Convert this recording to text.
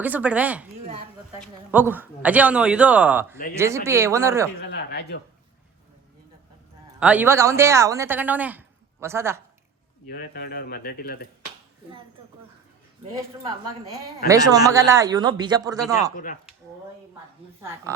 ಹೋಗಿ ಬೇಡವೆ, ಹೋಗು ಅಜಯ್. ಅವನು ಇದು JCB owner. Raju. ಇವಾಗ ಅವನದೇ, ಅವನೇ ತಗೊಂಡವನೇ ಹೊಸದ. ಇವರೇ ತಗೊಂಡವ್ರು ಮದ್ನಟಿಲ್ಲದೆ. ಮೇಷ್ಟ್ರು ಮೊಮ್ಮಗನೇ. ಮೇಷ ಮೊಮ್ಮಗಲ್ಲ, ಇವನು ಬಿಜಾಪುರದನು. ಪುರ. ಓಯ್, ಮೊದ್ಲು ಸಾಕು.